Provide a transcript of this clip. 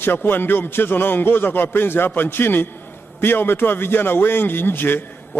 Kuwa ndio mchezo unaoongoza kwa wapenzi hapa nchini, pia umetoa vijana wengi nje.